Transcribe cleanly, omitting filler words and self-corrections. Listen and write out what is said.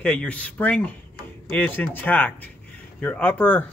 Okay, your spring is intact. Your upper